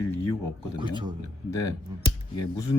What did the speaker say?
이유가 없거든요. 그렇죠. 근데 이게 무슨